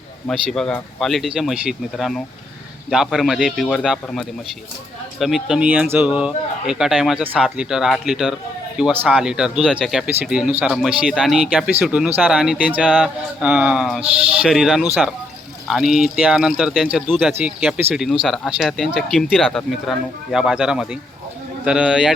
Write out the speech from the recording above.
म्हशी बघा, क्वालिटीच्या म्हशी आहेत मित्रांनो. जाफरमध्ये, प्युअर जाफरमध्ये म्हशी आहेत. कमीत कमी यांचं एका टायमाचं 7 लिटर, 8 लिटर किंवा 6 लिटर दुधाच्या कॅपॅसिटीनुसार म्हशी आहेत आणि कॅपॅसिटीनुसार आणि त्यांच्या शरीरानुसार आणि त्यानंतर त्यांच्या दुधाची कॅपॅसिटीनुसार अशा त्यांच्या किमती राहतात मित्रांनो या बाजारामध्ये. तर या.